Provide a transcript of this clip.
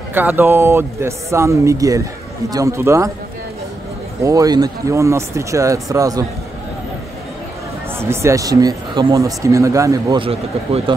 Меркадо де Сан-Мигель. Идем туда. Ой, и он нас встречает сразу с висящими хамоновскими ногами. Боже, это какой-то.